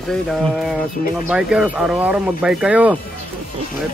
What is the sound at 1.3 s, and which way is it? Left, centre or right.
Speech, centre.